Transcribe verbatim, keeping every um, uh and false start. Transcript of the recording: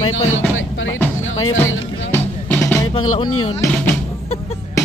May pang may pang may pang La Union.